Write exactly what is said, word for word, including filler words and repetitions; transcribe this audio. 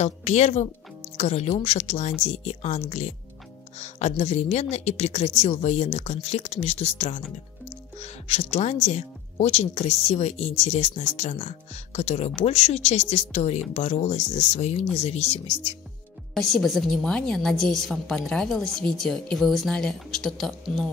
Стал первым королем Шотландии и Англии одновременно и прекратил военный конфликт между странами. Шотландия очень красивая и интересная страна, которая большую часть истории боролась за свою независимость. Спасибо за внимание. Надеюсь, вам понравилось видео и вы узнали что-то новое.